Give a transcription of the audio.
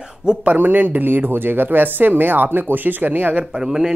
वो permanent delete हो जाएगा। तो ऐसे में आपने कोशिश करनी है अगर परमानेंट